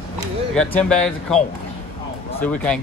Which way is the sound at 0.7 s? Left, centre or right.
Centre.